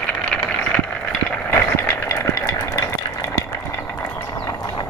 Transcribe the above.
(no speech)